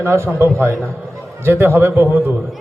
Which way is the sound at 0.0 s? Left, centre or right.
Right.